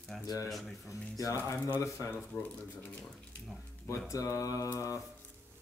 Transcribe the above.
Especially for me. Yeah, I'm not a fan of Broadlands anymore. No. But.